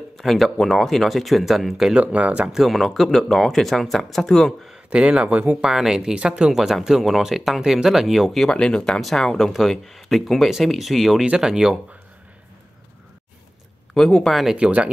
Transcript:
Hành động của nó thì nó sẽ chuyển dần cái lượng giảm thương mà nó cướp được đó chuyển sang giảm sát thương. Thế nên là với Hoopa này thì sát thương và giảm thương của nó sẽ tăng thêm rất là nhiều khi các bạn lên được 8 sao, đồng thời địch cũng sẽ bị suy yếu đi rất là nhiều. Với Hoopa này kiểu dạng như